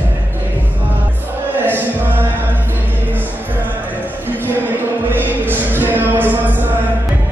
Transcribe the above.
You can make a way, but you can't waste my time.